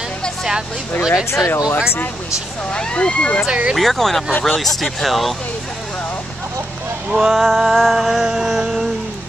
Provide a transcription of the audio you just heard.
Sadly, but Look at that trail, Lexi. We are going up a really steep hill. What?